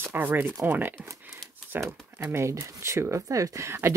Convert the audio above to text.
Already on it. So I made two of those.